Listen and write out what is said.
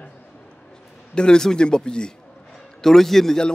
Def leen sama jëm bopp ji te loo ci yéen Yàlla.